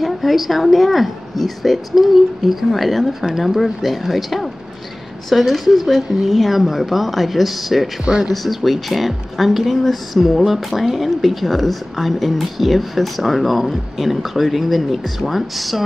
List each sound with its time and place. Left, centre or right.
0.0 s speech: centre
8.0 s speech: centre
8.3 s speech: centre